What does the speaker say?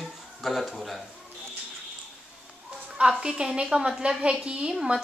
गलत हो रहा है। आपके कहने का मतलब है कि।